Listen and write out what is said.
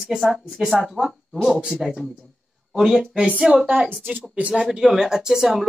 इसके साथ हुआ तो वो ऑक्सीडाइजिंग एजेंट। और ये कैसे होता है इस चीज को पिछला वीडियो में अच्छे से हम लोग।